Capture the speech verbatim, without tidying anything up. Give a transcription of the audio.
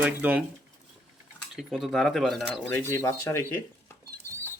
একদম ঠিক মতো দাঁড়াতে পারে না। ওর এই যে বাচ্চা রেখে।